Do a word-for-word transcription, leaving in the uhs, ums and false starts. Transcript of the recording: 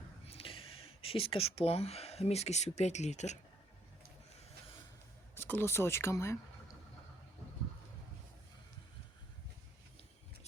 Шість кашпо місткістю п'ять літр. З колосочками.